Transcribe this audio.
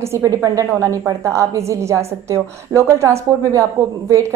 किसी पे डिपेंडेंट होना नहीं पड़ता, आप इजीली जा सकते हो। लोकल ट्रांसपोर्ट में भी आपको वेट।